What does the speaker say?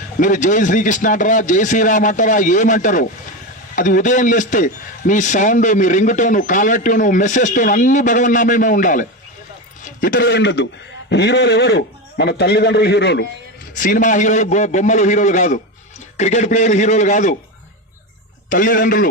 మీరు జై శ్రీకృష్ణ అంటారా, జై శ్రీరామ్ అంటారా, ఏమంటారు? అది ఉదయం లేస్తే మీ సౌండ్, మీ ring tone, caller tune, message tone అన్ని భగవన్నామేమే ఉండాలి, ఇతరులు ఉండద్దు. హీరోలు ఎవరు? మన తల్లిదండ్రులు హీరోలు. సినిమా హీరోలు, బొమ్మలు హీరోలు కాదు, క్రికెట్ ప్లేయర్ హీరోలు కాదు, తల్లిదండ్రులు.